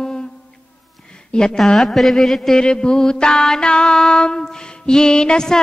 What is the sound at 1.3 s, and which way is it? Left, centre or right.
Speech, left.